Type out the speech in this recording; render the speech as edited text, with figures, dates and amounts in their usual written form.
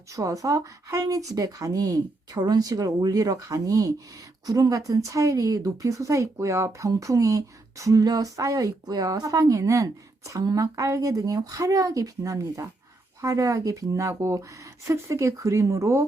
추워서 할미 집에 가니, 결혼식을 올리러 가니 구름 같은 차일이 높이 솟아 있고요. 병풍이 둘러싸여 있고요. 사방에는 장마 깔개 등이 화려하게 빛납니다. 화려하게 빛나고 색색의 그림으로.